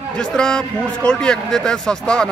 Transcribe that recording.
جس طرح food security act دے تحت سستا۔